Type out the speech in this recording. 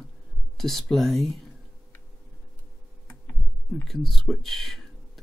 Display. We can switch.